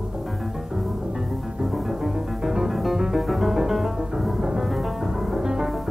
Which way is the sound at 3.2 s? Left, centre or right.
Centre.